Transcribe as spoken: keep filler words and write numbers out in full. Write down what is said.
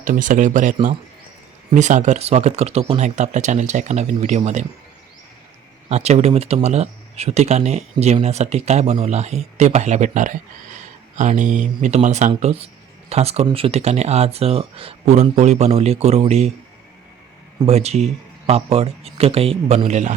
तुम्ही सगळे बरे आहेत ना? मी सागर स्वागत करतो पुन्हा एकदा आपल्या चॅनलच्या एका नवीन व्हिडिओमध्ये. आजच्या व्हिडिओमध्ये तुम्हाला श्रुतिकाने जेवणासाठी काय बनवलं आहे ते पाहायला भेटणार आहे. आणि मी तुम्हाला सांगतोच, खास करून श्रुतिकाने आज पुरणपोळी बनवली, कुरवडी, भजी, पापड इतकं काही बनवलेलं आहे.